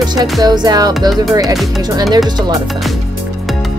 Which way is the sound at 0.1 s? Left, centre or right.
Centre.